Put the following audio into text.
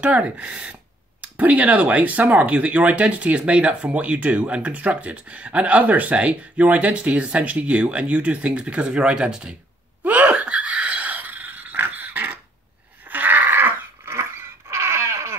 Starting. Putting it another way, some argue that your identity is made up from what you do and constructed, and others say your identity is essentially you and you do things because of your identity.